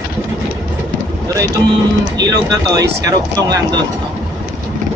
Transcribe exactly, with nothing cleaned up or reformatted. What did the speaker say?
Pero itong ilog na to is karugtong lang doon, no?